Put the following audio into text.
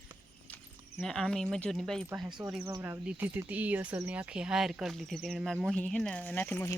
ને આમે મજૂરની બાઈ પાસે સોરી વવરાવી દીધી હતી, એ અસલની આખી હાર કરી દીધી હતી. એણે મારી મોહી હે ને નાથી મોહી.